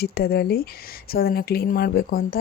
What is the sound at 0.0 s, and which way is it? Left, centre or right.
Speech, left.